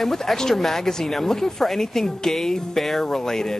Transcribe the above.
I'm with Xtra Magazine. I'm looking for anything gay bear related.